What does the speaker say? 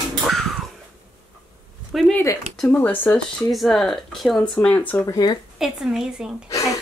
We made it to Melissa. She's killing some ants over here. It's amazing.